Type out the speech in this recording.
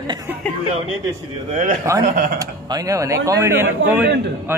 अनि होइन भने कमेडियन।